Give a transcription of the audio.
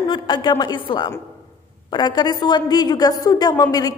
Menganut agama Islam, Praka Riswandi juga sudah memiliki